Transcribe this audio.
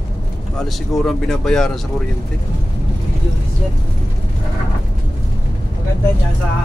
Mahal siguro ang binabayaran sa kuryente. Milyones yan. Maganda niya sa